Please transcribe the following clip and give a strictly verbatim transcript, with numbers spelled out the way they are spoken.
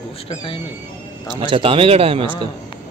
गोश्त का टाइम है। अच्छा, तामे का टाइम है इसका।